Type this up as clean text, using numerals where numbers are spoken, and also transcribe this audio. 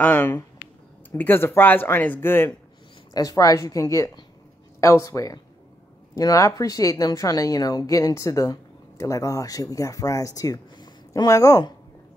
Because the fries aren't as good as fries you can get elsewhere. You know, I appreciate them trying to, you know, get into the, they're like, oh shit, we got fries too. I'm like, oh.